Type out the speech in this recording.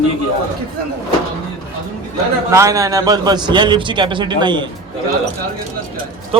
नाही नाही नाही, बस बस, या लिफ्टची कॅपॅसिटी नाही आहे. तो.